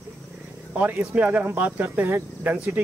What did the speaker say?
और इसमें अगर हम बात करते हैं डेंसिटी।